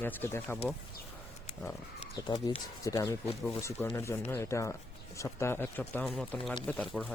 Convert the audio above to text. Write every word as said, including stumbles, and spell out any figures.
আজকে দেখাবো তাবিজ, যেটা আমি পুঁতবো বশীকরণের জন্য। এটা সপ্তাহ এক সপ্তাহ মতন লাগবে, তারপর।